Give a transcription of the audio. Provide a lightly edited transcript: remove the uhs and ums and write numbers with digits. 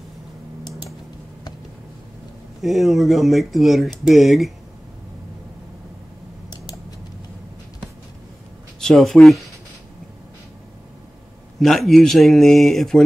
And we're going to make the letters big. So if we not using the, if we're